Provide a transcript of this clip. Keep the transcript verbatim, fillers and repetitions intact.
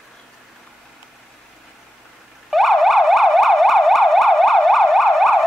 (no speech)